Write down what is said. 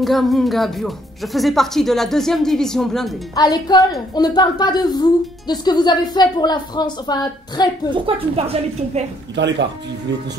Munga Bio. Je faisais partie de la deuxième division blindée. À l'école, on ne parle pas de vous, de ce que vous avez fait pour la France, enfin très peu. Pourquoi tu ne parles jamais de ton père? Il parlait pas. Il voulait qu'on